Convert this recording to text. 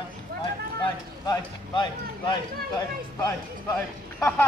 Vai, vai, vai, vai, vai, vai, vai, vai.